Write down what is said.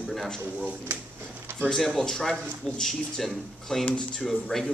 Supernatural worldview. For example, a tribal chieftain claimed to have regularly